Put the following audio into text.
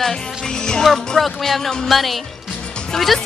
We're broke and we have no money. So we just